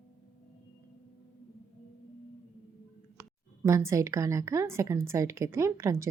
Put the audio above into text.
One side కాలాక second సైడ్కి అయితే turn.